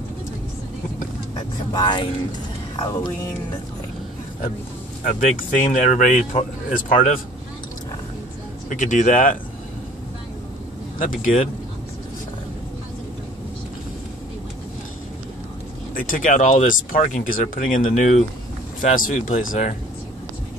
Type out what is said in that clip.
A combined Halloween thing. A big theme that everybody is part of? We could do that. That'd be good. They took out all this parking because they're putting in the new fast food place there.